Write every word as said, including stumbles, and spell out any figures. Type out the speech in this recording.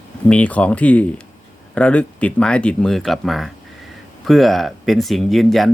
มีของที่ระลึกติดไม้ติดมือกลับมา เพื่อเป็นสิ่งยืนยัน